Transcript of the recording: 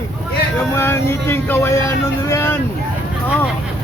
Yung mga ngiting kawayanon riyan. Oh.